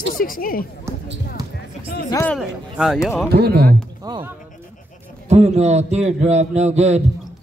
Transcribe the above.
6 nga eh. Ah, yun. Puno. Oh. Puno, teardrop, no good.